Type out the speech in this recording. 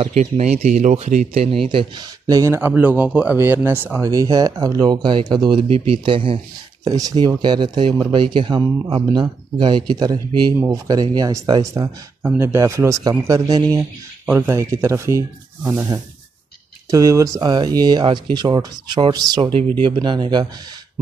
Market नहीं थी, लोग ख़रीदते नहीं थे, लेकिन अब लोगों को अवेयरनेस आ गई है, अब लोग गाय का दूध भी पीते हैं। तो इसलिए वो कह रहे थे उमर भाई कि हम अब ना गाय की तरफ भी मूव करेंगे आहिस्ता आहिस्ता, हमने बैफलोस कम कर देनी है और गाय की तरफ ही आना है। तो व्यूअर्स, ये आज की short story video बनाने का।